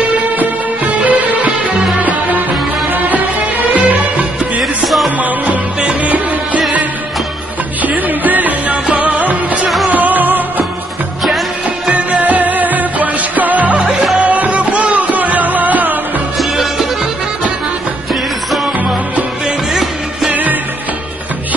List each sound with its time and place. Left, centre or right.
1.0 s music: right
4.6 s music: centre
5.9 s music: right
7.8 s music: right
11.2 s music: centre
11.9 s music: right
20.2 s music: right